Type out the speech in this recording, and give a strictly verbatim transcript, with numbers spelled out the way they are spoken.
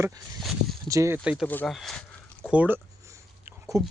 जे आता इथं बघा, खोड खूप.